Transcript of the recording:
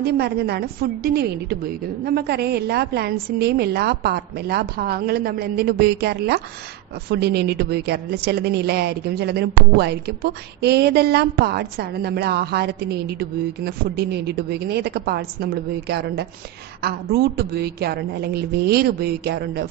ആദ്യം പറഞ്ഞതാണ് ഫുഡിന് വേണ്ടിയിട്ട് ഉപയോഗിക്കുന്നത്. നമുക്കറിയാം എല്ലാ പ്ലാന്റ്സിന്റെയും എല്ലാ പാർട്ടും എല്ലാ ഭാഗങ്ങളും നമ്മൾ എന്തിനു ഉപയോഗിക്കാറില്ല? ഫുഡിന് വേണ്ടിയിട്ട് ഉപയോഗിക്കാറില്ല. ചിലതിന് ഇലയായിരിക്കും, ചിലതിന് പൂവായിരിക്കും. അപ്പോൾ ഏതെല്ലാം പാർട്സാണ് നമ്മൾ ആഹാരത്തിന് വേണ്ടിയിട്ട് ഉപയോഗിക്കുന്നത്, ഫുഡിന് വേണ്ടിയിട്ട് ഉപയോഗിക്കുന്നത്? ഏതൊക്കെ പാർട്സ് നമ്മൾ ഉപയോഗിക്കാറുണ്ട്? റൂട്ട് ഉപയോഗിക്കാറുണ്ട്, അല്ലെങ്കിൽ വേര് ഉപയോഗിക്കാറുണ്ട്.